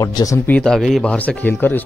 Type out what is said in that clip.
और जसनप्रीत आ गई है बाहर से खेलकर।